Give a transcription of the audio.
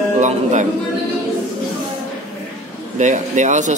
Long time. They also